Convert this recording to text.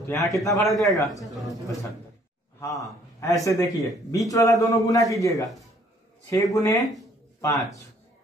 तो यहाँ कितना भरा जाएगा? 75। हाँ ऐसे देखिए, बीच वाला दोनों गुना कीजिएगा, 6 गुने 5।